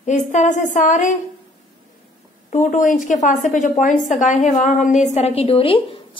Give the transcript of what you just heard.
इस तरह से सारे 2-2 इंच के फासले पे जो पॉइंट्स लगाए हैं वहां हमने इस तरह की डोरी।